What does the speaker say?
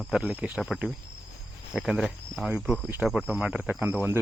ತರಲಿಕ್ಕೆ ಇಷ್ಟಪಟ್ಟಿವಿ. ಯಾಕಂದರೆ ನಾವಿಬ್ಬರು ಇಷ್ಟಪಟ್ಟು ಮಾಡಿರ್ತಕ್ಕಂಥ ಒಂದು.